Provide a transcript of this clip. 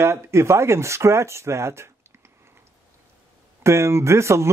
That if I can scratch that, then this